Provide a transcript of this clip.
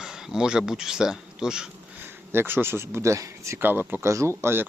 Може бути все. Тож, якщо щось буде цікаве, покажу, а якщо